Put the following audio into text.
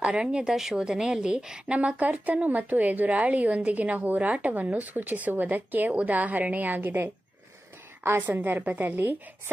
ಅರಣ್ಯದ ಶೋಧನೆಯಲ್ಲಿ ನಮ್ಮ ಕರ್ತನು ಮತ್ತು ಎದುರಾಳಿಯೊಂದಿಗಿನ ಹೋರಾಟವನ್ನು ಸೂಚಿಸುವುದಕ್ಕೆ ಉದಾಹರಣೆಯಾಗಿದೆ. ಆ ಸಂದರ್ಭದಲ್ಲಿ.